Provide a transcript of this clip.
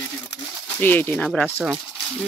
380ನಾ ಬ್ರಾಸು?